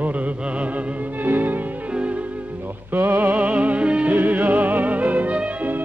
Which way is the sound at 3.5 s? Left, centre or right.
Right.